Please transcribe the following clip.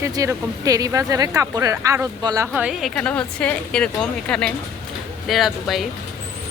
যেরকম টেরি বাজারে কাপড়ের আড়ত বলা হয়, এখানে হচ্ছে এরকম, এখানে দেরা দুবাই।